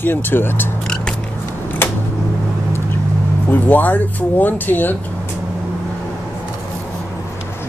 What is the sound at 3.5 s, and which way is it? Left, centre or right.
Speech, left.